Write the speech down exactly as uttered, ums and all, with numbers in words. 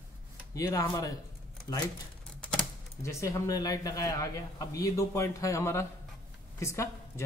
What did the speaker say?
ये रहा हमारा लाइट, जैसे हमने लाइट लगाया आ गया। अब ये दो पॉइंट है हमारा किसका,